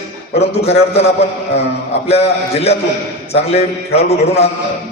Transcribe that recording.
परंतु खऱ्या अर्थानं आपण आपल्या जिल्ह्यातून चांगले खेळाडू घडून.